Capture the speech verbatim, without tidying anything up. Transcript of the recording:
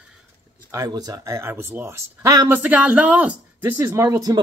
I was, uh, I, I was lost. I must have got lost. This is Marvel Team Up.